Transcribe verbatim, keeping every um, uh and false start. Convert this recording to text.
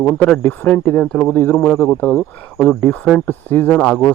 ಒಂಥರ ಡಿಫ್ರೆಂಟ್ ಇದೆ ಅಂತ ಹೇಳ್ಬೋದು. ಇದ್ರ ಮೂಲಕ ಗೊತ್ತಾಗೋದು ಒಂದು ಡಿಫ್ರೆಂಟ್ ಸೀಸನ್ ಆಗುವ.